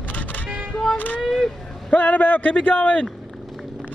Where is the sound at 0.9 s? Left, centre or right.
Left.